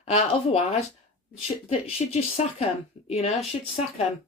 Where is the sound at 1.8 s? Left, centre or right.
Left.